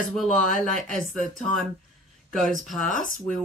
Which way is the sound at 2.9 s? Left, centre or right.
Left.